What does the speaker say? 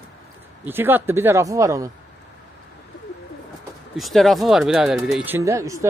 İki katlı bir de rafı var onun. Üstte rafı var birader, bir de içinde. Üstte.